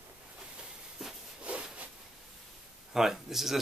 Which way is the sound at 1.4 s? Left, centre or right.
Right.